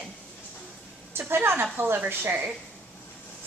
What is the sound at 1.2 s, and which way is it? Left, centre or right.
A woman's voice, right.